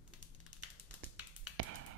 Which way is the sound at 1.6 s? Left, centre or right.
Right.